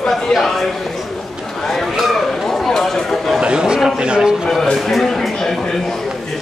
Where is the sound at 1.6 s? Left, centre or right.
Centre.